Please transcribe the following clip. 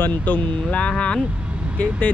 Vườn Tùng La Hán, cái tên.